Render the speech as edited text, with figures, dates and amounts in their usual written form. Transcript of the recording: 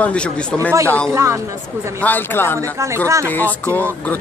Invece ho visto Man Down. Poi Il Clan, scusami. Ah, il Clan, grottesco, ottimo.